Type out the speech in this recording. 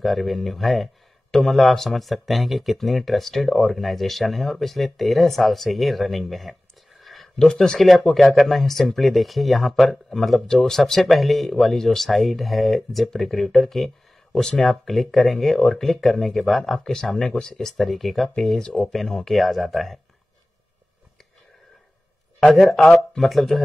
का रेवेन्यू है। तो मतलब आप समझ सकते हैं कि कितनी ट्रस्टेड ऑर्गेनाइजेशन है और पिछले 13 साल से ये रनिंग में है। दोस्तों इसके लिए आपको क्या करना है, सिंपली देखिए यहाँ पर मतलब जो सबसे पहली वाली जो साइट है जिप रिक्रूटर की, उसमें आप क्लिक करेंगे और क्लिक करने के बाद आपके सामने कुछ इस तरीके का पेज ओपन होके आ जाता है। अगर आप मतलब जो है